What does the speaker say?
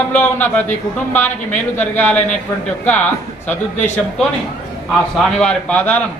ఉన్న ప్రతి కుటుంబానికి మేలు జరగాలనేటువంటి యొక్క సదుద్దేశంతో ఆ స్వామివారి పాదాలను.